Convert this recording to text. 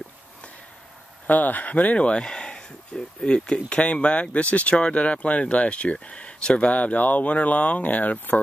But anyway, it came back. This is chard that I planted last year. Survived all winter long, and for